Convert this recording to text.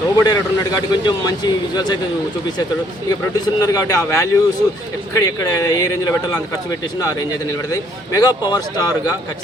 Robo director ఉన్నాడు కాబట్టి కొంచెం మంచి విజువల్స్ అయితే చూపిస్తాడు. ఇక ప్రొడ్యూసర్ ఉన్నారు కాబట్టి ఆ వాల్యూస్ ఎక్కడ ఎక్కడ ఏ రేంజ్లో పెట్టాలో అంత ఖర్చు పెట్టేసిందో ఆ రేంజ్ అయితే నిలబడుతుంది. మెగా పవర్ స్టార్గా.